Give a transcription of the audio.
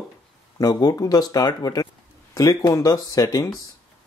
Now go to the start button, click on the settings.